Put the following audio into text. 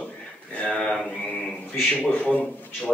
Пищевой фон человека.